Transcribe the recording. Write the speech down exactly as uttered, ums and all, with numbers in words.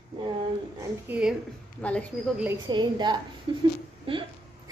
అందుకే మా లక్ష్మికి ఒక లైక్ చేయండి.